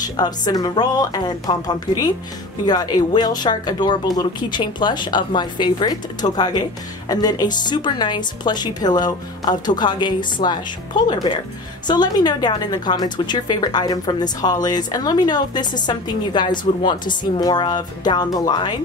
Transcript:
Of Cinnamon Roll and Pom Pom Pudding. We got a whale shark adorable little keychain plush of my favorite, Tokage, and then a super nice plushy pillow of Tokage slash polar bear. So let me know down in the comments what your favorite item from this haul is, and let me know if this is something you guys would want to see more of down the line.